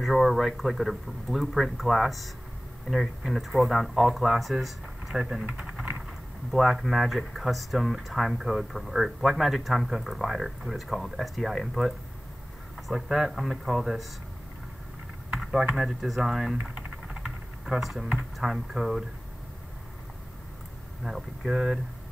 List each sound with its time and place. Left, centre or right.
0.0 s speech: centre
5.5 s typing: centre
6.5 s speech: centre
15.7 s speech: centre
16.7 s typing: centre
18.1 s speech: centre
21.0 s speech: centre